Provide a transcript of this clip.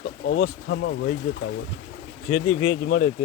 અવસ્થામાં વહી જતા હોય. જેદી ભેજ મળે તે.